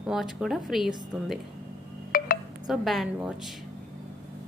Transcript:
Watch కూడా free ఇస్తుంది. So band watch.